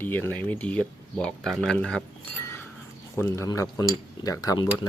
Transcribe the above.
ดีอันไหนไม่ดีก็บอกตามนั้นนะครับ คนสำหรับคนอยากทำรถนะ